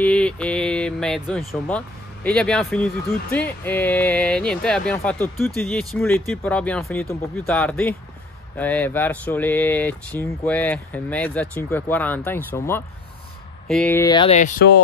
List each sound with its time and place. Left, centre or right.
0.0 s speech: centre; by 14.8 s left